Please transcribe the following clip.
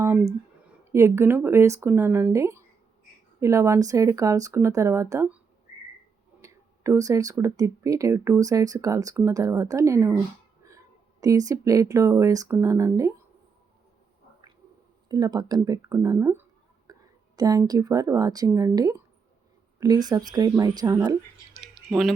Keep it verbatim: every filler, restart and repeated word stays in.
ఎగ్గును వేసుకున్నానండి. ఇలా one side కాల్చుకున్న తర్వాత టూ సైడ్స్ కూడా తిప్పి టూ సైడ్స్ కాల్చుకున్న తర్వాత నేను తీసి ప్లేట్లో వేసుకున్నానండి. ఇలా పక్కన పెట్టుకున్నాను. Thank you for watching అండి. Please subscribe my channel.